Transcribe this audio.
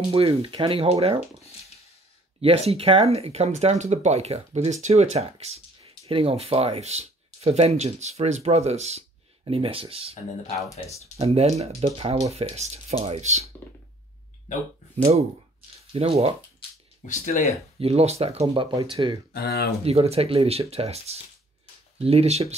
Wound. Can he hold out? Yes, he can. It comes down to the biker with his 2 attacks, hitting on 5s for vengeance for his brothers, and he misses. And then the power fist. And then the power fist. 5s. Nope. No. You know what? We're still here. You lost that combat by 2. I know. You got to take leadership tests. Leadership.